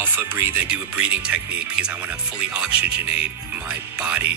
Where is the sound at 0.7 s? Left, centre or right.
Centre.